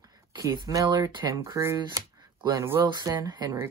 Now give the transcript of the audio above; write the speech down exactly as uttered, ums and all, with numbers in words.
Keith Miller, Tim Crews, Glenn Wilson, Henry